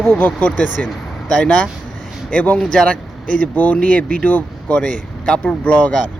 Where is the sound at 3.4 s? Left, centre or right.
Left.